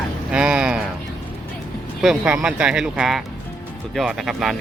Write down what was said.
เพิ่มความมั่นใจให้ลูกค้า สุดยอดนะครับร้านนี้